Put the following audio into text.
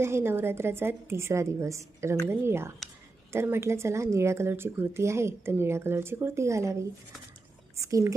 आहे नवरात्राचा तिसरा दिवस, रंग निळा. तर म्हटलं चला, निळ्या कलरची कुर्ती आहे तर निळ्या कलरची कुर्ती घालावी. स्किन.